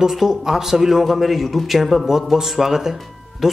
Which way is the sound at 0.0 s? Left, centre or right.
Centre.